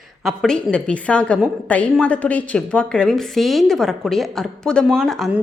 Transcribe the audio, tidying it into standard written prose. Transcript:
அப்படி இந்த விசாகமும் தை மாதத்துடைய செவ்வாய்க்கிழமையும் சேர்ந்து வரக்கூடிய அற்புதமான அந்த